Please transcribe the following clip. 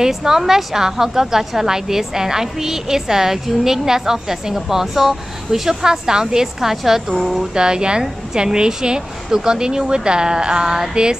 It's not much hawker culture like this, and I feel it's a uniqueness of the Singapore. So we should pass down this culture to the young generation to continue with this.